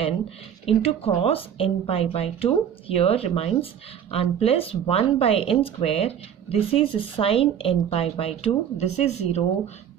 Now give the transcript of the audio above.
N into cos n pi by 2 here remains, and plus 1 by n square, this is sin n pi by 2, this is 0.